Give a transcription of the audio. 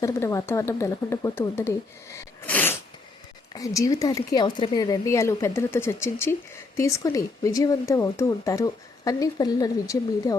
వాతావరణం నెలకొండబోతూ ఉందని, జీవితానికి అవసరమైన నిర్ణయాలు పెద్దలతో చర్చించి తీసుకుని విజయవంతం అవుతూ ఉంటారు. అన్ని పనుల్లోని విజయం మీదే.